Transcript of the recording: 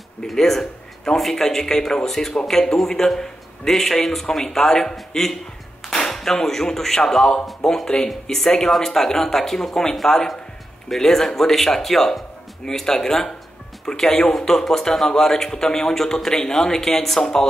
Beleza? Então fica a dica aí pra vocês, qualquer dúvida, deixa aí nos comentários e tamo junto, Chablau, bom treino. E segue lá no Instagram, tá aqui no comentário, beleza? Vou deixar aqui, ó, o meu Instagram, porque aí eu tô postando agora, tipo, também onde eu tô treinando, e quem é de São Paulo.